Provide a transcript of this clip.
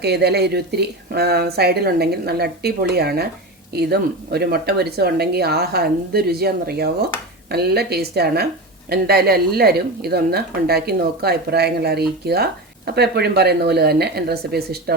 ഇതെല്ലാം ഒത്തിരി സൈഡിലുണ്ടെങ്കിൽ നല്ല അടിപൊളിയാണ്. ഇതും ഒരു മുട്ട പൊരിച്ചതുണ്ടെങ്കിൽ ആഹാ, എന്ത് രുചിയാണെന്നറിയാവോ, നല്ല ടേസ്റ്റാണ്. എന്തായാലും എല്ലാവരും ഇതൊന്ന് ഉണ്ടാക്കി നോക്കുക, അഭിപ്രായങ്ങൾ അറിയിക്കുക. അപ്പോൾ എപ്പോഴും പറയുന്ന പോലെ തന്നെ എന്റെ റെസിപ്പീസ് ഇഷ്ടം.